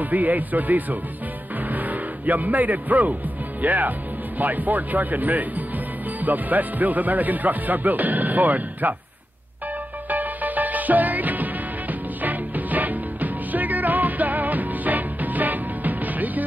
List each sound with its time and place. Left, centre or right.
0.0 s speech: right
10.0 s music: right